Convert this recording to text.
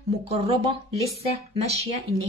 مقربة لسه ماشية ان.